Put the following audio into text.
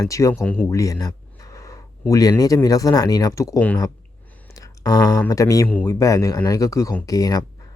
เชื่อมของหูเหรียญนะครับ หูเหรียญนี่จะมีลักษณะนี้นะครับ ทุกองค์นะครับ มันจะมีหูอีกแบบหนึ่งอันนั้นก็คือของเกนะครับ